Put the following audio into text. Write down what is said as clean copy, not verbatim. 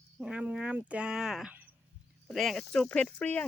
งามๆ จ้า แลงก็ซุบเห็ดเฟือง